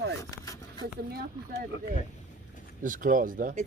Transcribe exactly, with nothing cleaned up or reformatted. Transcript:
Because the mouth is over there. It's closed, huh?